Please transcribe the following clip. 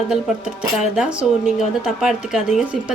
ஆறுதல் படுத்துறதுக்காக தான். ஸோ நீங்கள் வந்து தப்பாக எடுத்துக்காதீங்க. சிம்பத்தி.